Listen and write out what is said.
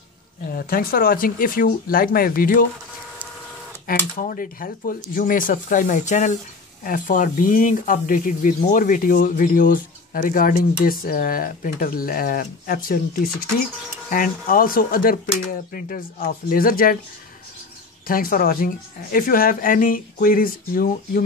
Thanks for watching. If you like my video and found it helpful, you may subscribe my channel for being updated with more videos regarding this printer Epson T60 and also other printers of LaserJet. Thanks for watching. If you have any queries, you